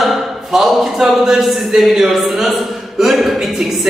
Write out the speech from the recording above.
Fal kitabıdır, siz de biliyorsunuz. Irk bitik.